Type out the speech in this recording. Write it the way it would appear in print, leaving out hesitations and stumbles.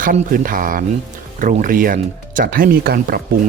ขั้นพื้นฐาน โรงเรียนจัดให้มีการปรับปรุง